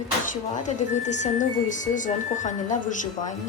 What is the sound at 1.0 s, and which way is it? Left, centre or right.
Speech, left.